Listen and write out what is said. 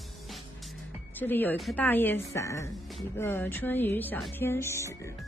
这里有一颗大叶伞，一个春雨小天使。